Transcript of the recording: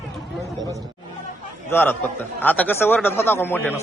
जोरात फक्त. आता कसं वरडत होता का मोठ्यानं?